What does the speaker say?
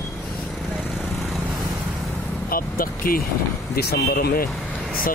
अब तक की दिसंबर में।